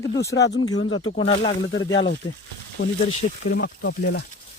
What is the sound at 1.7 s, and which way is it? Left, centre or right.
Speech, left.